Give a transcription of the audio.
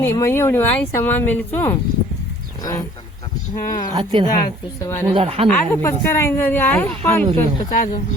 मग एवढी आईसा मामेली चो. आज पच करायचं जरी आहे कॉल करतो आज.